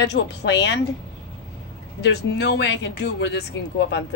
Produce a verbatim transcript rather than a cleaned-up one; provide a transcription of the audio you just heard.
Schedule planned. There's no way I can do it where this can go up on